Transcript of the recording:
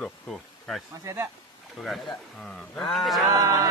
Tuh, guys. Masih ada? Tuh, guys. Nah.